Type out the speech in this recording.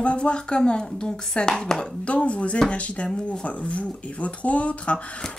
On va voir comment donc ça vibre dans vos énergies d'amour, vous et votre autre.